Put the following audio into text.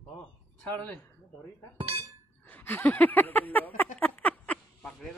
ଛାଡ଼ଲେ।